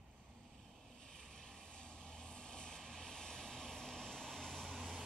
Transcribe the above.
(no speech)